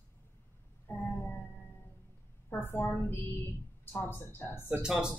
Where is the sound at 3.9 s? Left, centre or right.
Left.